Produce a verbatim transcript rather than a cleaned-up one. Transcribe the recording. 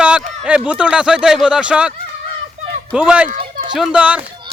এই বোতলটা সইতে হইব দর্শক, খুবই সুন্দর।